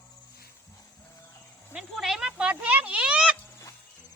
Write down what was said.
แม่นผู้ใดมาเปิดเพลงอีก